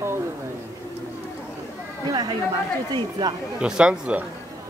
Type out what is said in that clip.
另外还有吗？就这一只啊？有三只。